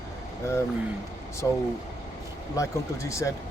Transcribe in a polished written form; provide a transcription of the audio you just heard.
So, like Uncle Ji said,